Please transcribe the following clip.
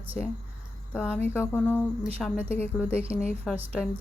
আছে। তো আমি কখনো সামনে থেকে এগুলো দেখিনি, ফার্স্ট টাইম।